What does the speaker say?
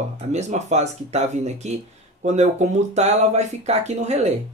A mesma fase que está vindo aqui, quando eu comutar, ela vai ficar aqui no relé.